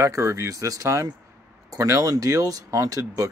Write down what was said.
Tobacco Reviews this time, Cornell and Diehl's Haunted Book.